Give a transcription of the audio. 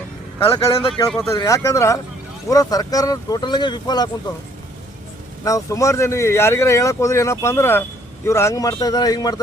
ಕಳಕಳಿಯಿಂದ ಕೇಳ್ಕೊತಾ ಇದ್ದೀನಿ. ಯಾಕಂದ್ರೆ ಪೂರಾ ಸರ್ಕಾರ ಟೋಟಲಾಗಿ ವಿಫಲ ಹಾಕುಂತವ್. ನಾವು ಸುಮಾರು ಜನ ಯಾರಿಗಾರ ಹೇಳಕ್ ಹೋದ್ರೆ ಏನಪ್ಪ ಅಂದ್ರೆ, ಇವ್ರು ಹಂಗೆ ಮಾಡ್ತಾ ಇದಾರೆ, ಹಿಂಗೆ ಮಾಡ್ತಾ.